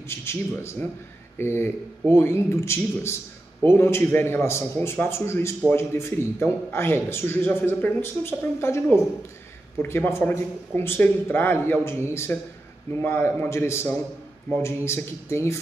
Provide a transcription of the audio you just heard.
Repetitivas, né, ou indutivas, ou não tiverem relação com os fatos, o juiz pode indeferir. Então, a regra, se o juiz já fez a pergunta, você não precisa perguntar de novo, porque é uma forma de concentrar ali a audiência numa direção, uma audiência que tem